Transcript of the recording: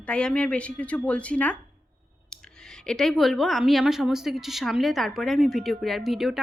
তাই আমি আর বেশি কিছু বলছি না, এটাই বলবো আমি আমার সমস্ত কিছু সামলে তারপরে আমি ভিডিও করি। আর ভিডিওটা।